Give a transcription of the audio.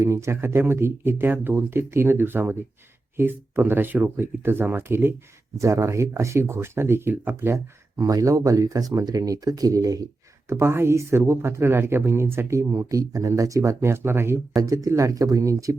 बहिणींच्या खात्यामध्ये येत्या 2 ते 3 दिवसामध्ये हे 1500 रुपये इथं जमा केले जाणार आहेत, अशी घोषणा देखील आपल्या महिला व बालविकास मंत्र्यांनी इथं केलेली आहे. तर पहा, ही सर्व पात्र लाडक्या बहिणींसाठी मोठी आनंदाची बातमी असणार आहे. राज्यातील लाडक्या बहिणींची.